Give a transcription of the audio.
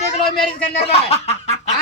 देख low marriage करने बार।